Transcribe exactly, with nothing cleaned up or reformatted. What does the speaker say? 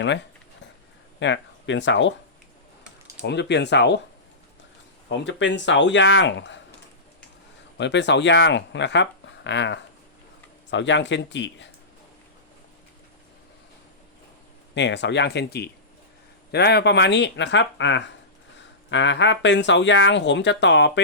ห็นไหม เนี่ยเปลี่ยนเสา ผมจะเปลี่ยนเสา ผมจะเป็นเสายาง ผมจะเป็นเสายางนะครับ อ่า เสายางเคนจิ เนี่ยเสายางเคนจิ จะได้มาประมาณนี้นะครับ อ่า อ่า ถ้าเป็นเสายางผมจะต่อเป็น